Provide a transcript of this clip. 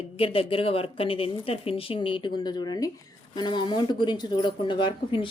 దగ్గర దగ్గరగా వర్క్ అనేది ఎంత ఫినిషింగ్ నీట్గా ఉందో చూడండి. మనం అమౌంట్ గురించి చూడకుండా వర్క్ ఫినిషింగ్.